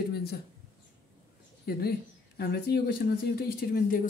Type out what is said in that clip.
Statement छ, हेर्नु है। हामीलाई चाहिँ यो क्वेसनमा चाहिँ एउटा स्टेटमेन्ट दिएको।